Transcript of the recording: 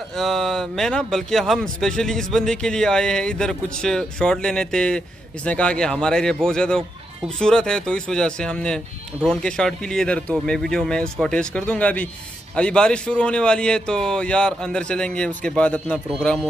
मैं ना बल्कि हम स्पेशली इस बंदे के लिए आए हैं इधर, कुछ शॉट लेने थे। इसने कहा कि हमारा एरिया बहुत ज़्यादा खूबसूरत है, तो इस वजह से हमने ड्रोन के शॉट भी लिए इधर। तो मैं वीडियो में उसको अटैच कर दूंगा। अभी बारिश शुरू होने वाली है तो यार अंदर चलेंगे, उसके बाद अपना प्रोग्राम।